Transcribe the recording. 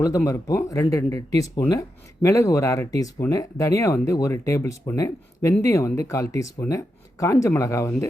உளுத்தம்பருப்பும் 2 2 teaspoon, மிளகு ஒரு அரை டீஸ்பூனு, தனியா வந்து 1 டேபிள் ஸ்பூனு, வெந்தயம் வந்து 1/4 டீஸ்பூனு, காஞ்ச மிளகா வந்து